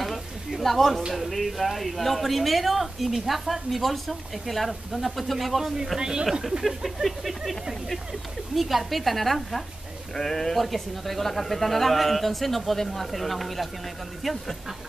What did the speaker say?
La bolsa. Lo primero, y mis gafas, mi bolso, es que claro, ¿dónde has puesto mi bolso? Mi carpeta naranja, porque si no traigo la carpeta naranja, entonces no podemos hacer una jubilación en condiciones.